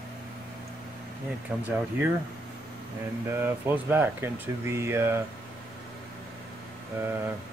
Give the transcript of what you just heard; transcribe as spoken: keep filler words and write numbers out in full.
It comes out here and uh, flows back into the uh, uh,